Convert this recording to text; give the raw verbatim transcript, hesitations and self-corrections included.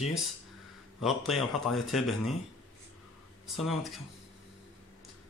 جيس، غطي أو حط عليه tape هني. سلامتكم.